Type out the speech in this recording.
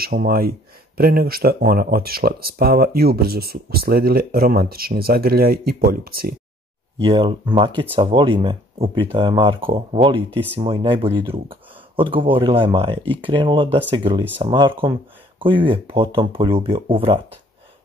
Maji, pre nego što je ona otišla da spava i ubrzo su usledile romantični zagrljaj i poljupci. Jel Makica voli me? Upitao je Marko. Voli, ti si moj najbolji drug, odgovorila je Maja i krenula da se grli sa Markom, koji ju je potom poljubio u vrat.